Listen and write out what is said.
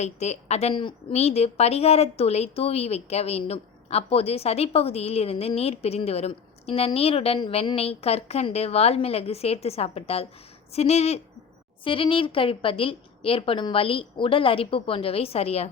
வைத்து அதன் மீது படிகாரத்தூளை தூவி வைக்க வேண்டும். அப்போது சதைப்பகுதியில் இருந்து நீர் பிரிந்து வரும். இந்த நீருடன் வெண்ணெய், கற்கண்டு, வால்மிளகு சேர்த்து சாப்பிட்டால் சிறுநீர் கழிப்பதில் ஏற்படும் வலி, உடல் அரிப்பு போன்றவை சரியாகும்.